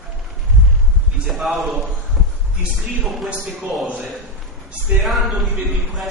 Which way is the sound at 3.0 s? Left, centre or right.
Centre.